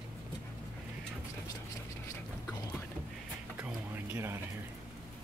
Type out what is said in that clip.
Stop, stop, stop, stop, stop. Go on. Go on, get out of here.